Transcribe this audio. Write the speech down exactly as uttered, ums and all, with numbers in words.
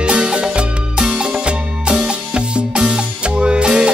(no speech)